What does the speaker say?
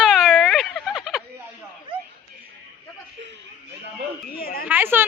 हाय.